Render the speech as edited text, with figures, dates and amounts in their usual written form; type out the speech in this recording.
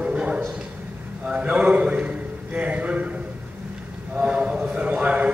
Awards. Notably, Dan Goodman of the Federal Highway.